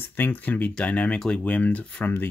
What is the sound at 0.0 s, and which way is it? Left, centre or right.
Speech, left.